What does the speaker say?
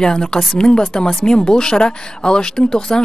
Нұрқасымның бастамасымен бұл шара Алаштың 90.